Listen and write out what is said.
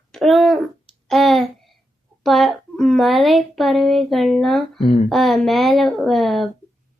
அப்புறம் மலை பறவைகள்லாம் மேலே.